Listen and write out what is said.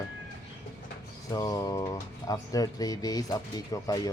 So, after 3 days, update ko kayo.